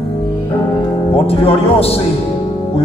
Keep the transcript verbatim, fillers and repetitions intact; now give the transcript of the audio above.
Poti lyolyosi.